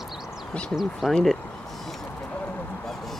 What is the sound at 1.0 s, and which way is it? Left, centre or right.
Speech, centre.